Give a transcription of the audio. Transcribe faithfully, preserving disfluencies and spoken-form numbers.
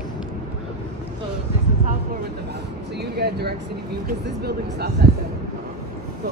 So it's the top floor with the balcony. So you get a direct city view because this building stops at seven.